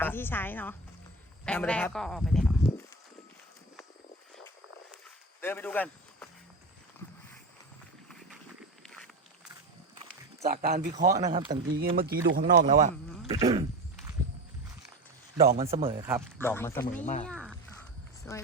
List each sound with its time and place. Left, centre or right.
0.0 s a woman's voice: centre
5.4 s speech: centre
10.4 s speech: right
12.6 s a sound: centre
15.4 s speech: centre
16.4 s a man's voice: centre